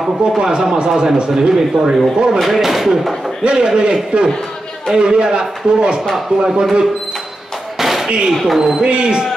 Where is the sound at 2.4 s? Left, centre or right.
Centre.